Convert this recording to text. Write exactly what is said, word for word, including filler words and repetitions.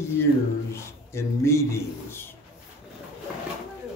Years in meetings.